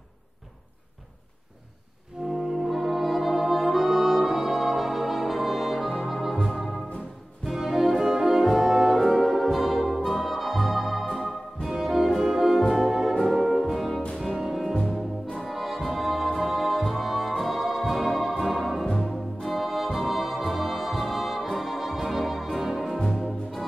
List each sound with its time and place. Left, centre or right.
2.2 s music: right
2.6 s music: centre
7.5 s brass instrument: centre
11.7 s music: centre
13.2 s brass instrument: centre
14.1 s music: centre
19.4 s organ: centre
20.0 s brass instrument: centre
22.9 s music: centre